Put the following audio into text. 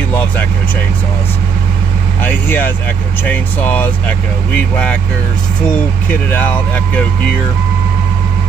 He loves Echo chainsaws. He has Echo chainsaws, Echo weed whackers, full kitted out Echo gear.